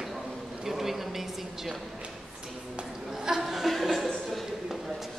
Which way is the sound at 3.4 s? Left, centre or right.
Centre.